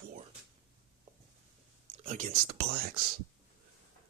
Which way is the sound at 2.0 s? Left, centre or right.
Right.